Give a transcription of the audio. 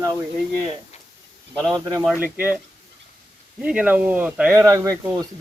ನಾವು ಹೇಗೆ ಬಲವರ್ಧನೆ ಮಾಡಲಿಕ್ಕೆ ಹೇಗೆ ನಾವು ತಯಾರಾಗಬೇಕು.